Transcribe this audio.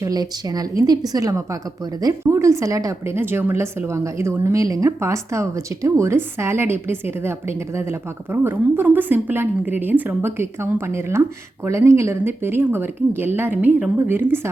Life channel. இந்த எபிசோடில் நம்ம பார்க்க போகிறது நூடுல் சலாட் அப்படின்னு ஜெர்மனில் சொல்லுவாங்க. இது ஒன்றுமே இல்லைங்க, பாஸ்தாவை வச்சுட்டு ஒரு சாலட் எப்படி செய்கிறது அப்படிங்கிறத அதில் பார்க்க போகிறோம். ரொம்ப ரொம்ப சிம்பிளான இன்க்ரீடியன்ஸ், ரொம்ப குயிக்காகவும் பண்ணிடலாம். குழந்தைங்கள்லேருந்து பெரியவங்க வரைக்கும் எல்லாருமே ரொம்ப விரும்பி.